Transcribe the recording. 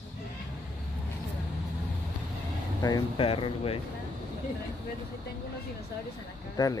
Está bien perro el güey. Tengo unos dinosaurios en la casa. Dale.